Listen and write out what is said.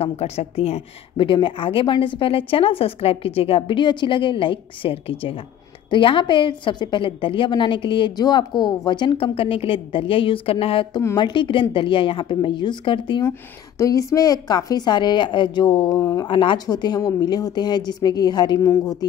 कम कर सकती हैं। वीडियो में आगे बढ़ने से पहले चैनल सब्सक्राइब कीजिएगा, वीडियो अच्छी लगे लाइक शेयर कीजिएगा। तो यहाँ पे सबसे पहले दलिया बनाने के लिए, जो आपको वज़न कम करने के लिए दलिया यूज़ करना है तो मल्टीग्रेन दलिया यहाँ पे मैं यूज़ करती हूँ। तो इसमें काफ़ी सारे जो अनाज होते हैं वो मिले होते हैं, जिसमें कि हरी मूंग होती